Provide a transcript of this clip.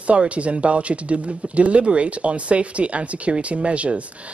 Authorities in Bauchi to deliberate on safety and security measures.